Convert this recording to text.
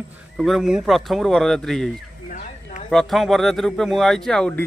ତେଣୁକରି ମୁଁ ପ୍ରଥମରୁ ବରଯାତ୍ରୀ ହେଇଯାଇଛି। ପ୍ରଥମ ବରଯାତ୍ରୀ ରୂପେ ମୁଁ ଆଇଛି ଆଉ।